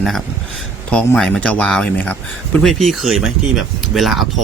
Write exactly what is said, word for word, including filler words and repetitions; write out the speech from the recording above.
นะครับ ทองใหม่มันจะวาวเห็นไหมครับ เพื่อนๆพี่เคยไหมที่แบบเวลาเอาทอง